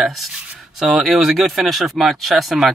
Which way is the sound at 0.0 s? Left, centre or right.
Centre.